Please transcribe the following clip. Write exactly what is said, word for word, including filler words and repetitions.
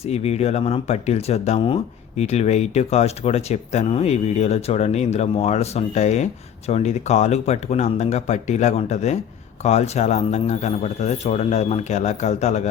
ఈ వీడియోలో మనం పట్టీలు చూద్దాము. వీటి వెయిట్, కాస్ట్ కూడా చెప్తాను ఈ వీడియోలో చూడండి. ఇందులో మోడల్స్ ఉంటాయి చూడండి. ఇది కాలుకు పట్టుకుని అందంగా పట్టీలాగా ఉంటుంది. కాలు చాలా అందంగా కనపడుతుంది చూడండి. అది మనకి ఎలా కలితే అలాగా.